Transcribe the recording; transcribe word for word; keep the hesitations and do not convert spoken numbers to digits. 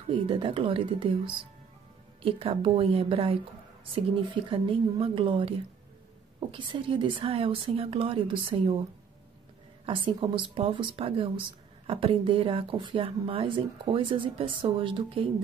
Da glória de Deus. Icabô em hebraico significa nenhuma glória. O que seria de Israel sem a glória do Senhor? Assim como os povos pagãos, aprendera a confiar mais em coisas e pessoas do que em